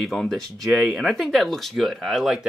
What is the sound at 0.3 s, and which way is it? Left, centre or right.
Speech, centre.